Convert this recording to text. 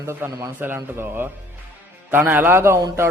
తన మనసు ఎలాంటిదో, తను ఎలాగా ఉంటాడో.